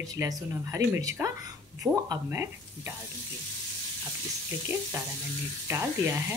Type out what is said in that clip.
लहसुन और हरी मिर्च का, वो अब मैं डाल दूँगी। अब इस देखिए सारा मैंने डाल दिया है।